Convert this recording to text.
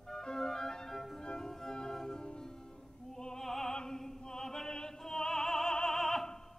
Quanta beltà!